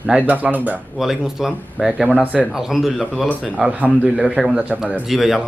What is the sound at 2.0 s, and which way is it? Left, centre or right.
Speech, centre.